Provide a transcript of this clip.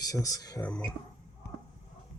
Вся схема.